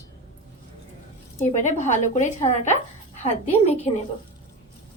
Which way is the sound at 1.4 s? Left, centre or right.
Left.